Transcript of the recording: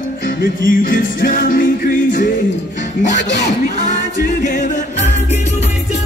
But you just drive me crazy. Now that we are together, I can't wait to.